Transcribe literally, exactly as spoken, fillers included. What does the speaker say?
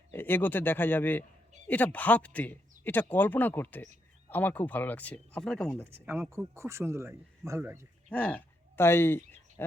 এগোতে দেখা যাবে, এটা ভাবতে, এটা কল্পনা করতে আমার খুব ভালো লাগছে। আপনার কেমন লাগছে? আমার খুব খুব সুন্দর লাগে, ভালো লাগে। হ্যাঁ, তাই।